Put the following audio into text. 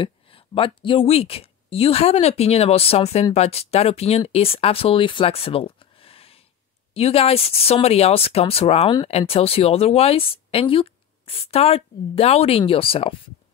But you're weak. You have an opinion about something, but that opinion is absolutely flexible. You guys, somebody else comes around and tells you otherwise, and you start doubting yourself.